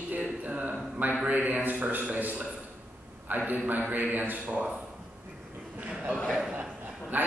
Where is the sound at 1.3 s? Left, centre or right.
Right.